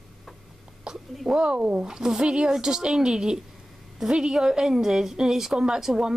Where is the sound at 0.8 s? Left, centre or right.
Centre.